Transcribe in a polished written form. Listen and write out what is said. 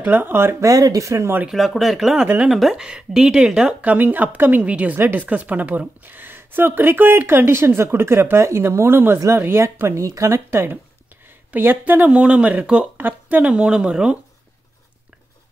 இருக்கலாம், ஆர் வேறு டிஃப்ரெண்ட் மாலிகுலாக கூட இருக்கலாம். அதெல்லாம் நம்ம டீட்டெயில்டாக அப்கமிங் வீடியோஸில் டிஸ்கஸ் பண்ண போகிறோம். ஸோ ரிக்வயர்ட் கண்டிஷன்ஸை கொடுக்குறப்ப இந்த மோனோமர்ஸ்லாம் ரியாக்ட் பண்ணி கனெக்ட் ஆகிடும். இப்போ எத்தனை மோனோமர் இருக்கோ அத்தனை மோனோமரும்.